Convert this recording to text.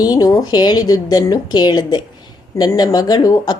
ನೀನು ಹೇಳಿದುದನ್ನು ಕೇಳ್ದೆ. ನನ್ನ ಮಗಳು.